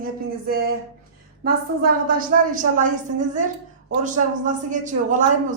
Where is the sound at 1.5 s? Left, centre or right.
Right.